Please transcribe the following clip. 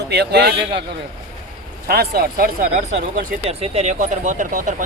એક વાર. 66, 67, 68, 69, 70, 71, 72, 73.